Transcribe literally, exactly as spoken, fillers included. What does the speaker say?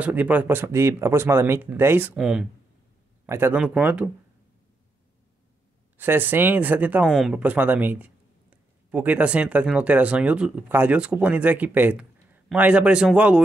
de, de aproximadamente dez ohms. Mas tá dando quanto? sessenta, setenta ohms aproximadamente. Porque tá sendo, tá tendo alteração em outro, por causa de outros componentes aqui perto. Mas apareceu um valor.